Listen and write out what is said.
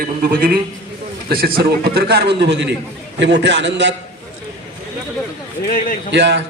बंधू भगिनी तसेच सर्व पत्रकार बंधू भगिनी हे मोठ्या आनंदात या.